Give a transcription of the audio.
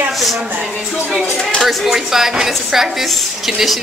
First 45 minutes of practice, conditioning.